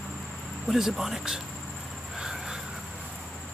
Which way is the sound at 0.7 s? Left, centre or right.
Centre.